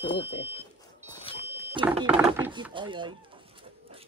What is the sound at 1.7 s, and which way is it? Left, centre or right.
Speech, centre.